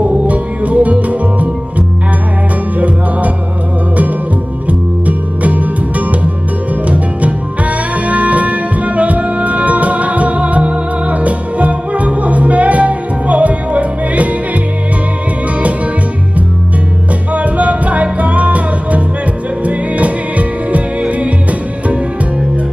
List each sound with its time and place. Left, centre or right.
0.3 s music: right
4.6 s music: right
17.3 s music: right